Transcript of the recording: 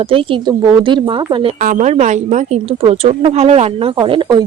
কিন্তু বৌদির মা মানে আমার মাইমা কিন্তু প্রচণ্ড ভালো রান্না করেন, ওই।